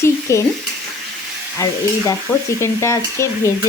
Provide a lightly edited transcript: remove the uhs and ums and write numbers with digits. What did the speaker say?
Chicken. আর এই দেখো চিকেনটা আজকে ভেজে।